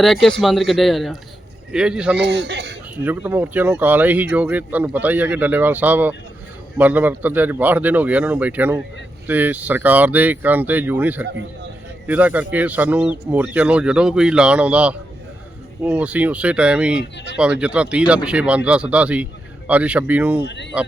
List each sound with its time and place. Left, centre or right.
0.0 s speech: centre
2.1 s a man's voice: right
2.9 s speech: centre
20.4 s speech: left